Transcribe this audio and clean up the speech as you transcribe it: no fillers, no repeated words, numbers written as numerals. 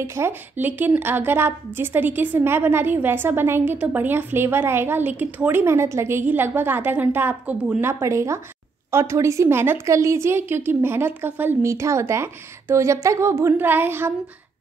है, लेकिन अगर आप जिस तरीके से मैं बना रही हूँ वैसा बनाएंगे तो बढ़िया फ्लेवर आएगा, लेकिन थोड़ी मेहनत लगेगी, लगभग आधा घंटा आपको भूनना पड़ेगा। और थोड़ी सी मेहनत कर लीजिए क्योंकि मेहनत का फल मीठा होता है। तो जब तक वो भुन रहा है हम